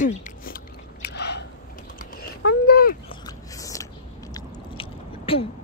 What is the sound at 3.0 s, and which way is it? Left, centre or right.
Biting, centre.